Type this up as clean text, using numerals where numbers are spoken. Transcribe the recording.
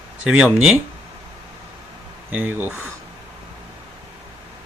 재미없니? 에이구.